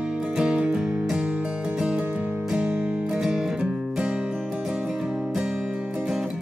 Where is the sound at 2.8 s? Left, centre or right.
Right.